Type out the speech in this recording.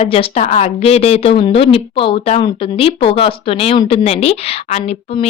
Just ఆ అగ్గి ఏదైతే ఉందో నిప్పు అవుతూ ఉంటుంది, పొగ వస్తూనే ఉంటుందండి. ఆ నిప్పు.